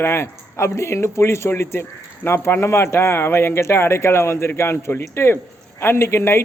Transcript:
அப்படின்னு புலி சொல்லித்து. நான் பண்ண மாட்டேன், அவன் என்கிட்ட அடைக்கலம் வந்திருக்கான்னு சொல்லிட்டு அன்றைக்கி நைட்.